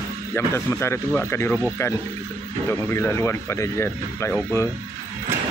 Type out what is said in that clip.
Jambatan sementara itu akan dirobohkan untuk memberi laluan kepada flyover.